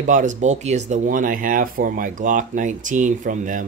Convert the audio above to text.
About as bulky as the one I have for my Glock 19 from them.